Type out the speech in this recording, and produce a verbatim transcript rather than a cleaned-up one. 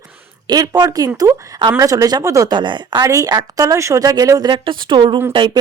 এরপর কিন্তু আমরা চলে যাব দোতলায়। আর এই একতলায় সোজা গেলে ওদের একটা স্টোর রুম টাইপের।